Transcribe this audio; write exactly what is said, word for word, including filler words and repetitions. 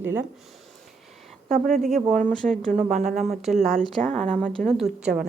দিলাম। তারপরে এদিকে বরমশাইয়ের জন্য বানালাম হচ্ছে লাল চা, আর আমার জন্য দুধ চা বানালাম।